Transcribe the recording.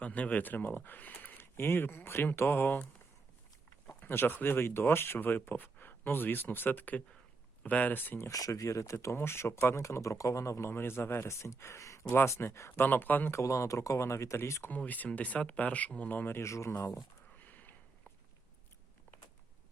Не витримала. І, крім того, жахливий дощ випав. Ну, звісно, все-таки вересень, якщо вірити тому, що обкладинка надрукована в номері за вересень. Власне, дана обкладинка була надрукована в італійському 81-му номері журналу.